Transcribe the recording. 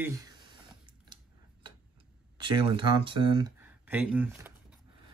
Jalen Thompson, Peyton.